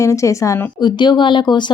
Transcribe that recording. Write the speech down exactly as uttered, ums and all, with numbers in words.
నేను చేశాను. ఉద్యోగాల కోసం.